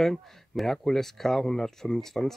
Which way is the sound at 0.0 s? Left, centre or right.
Centre.